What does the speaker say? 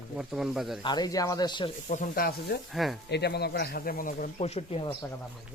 বর্তমান বাজারে। আর এই যে আমাদের প্রথমটা আছে যে, হ্যাঁ, এটা মনে করেন হাটে মনে করেন 65,000 টাকা দাম।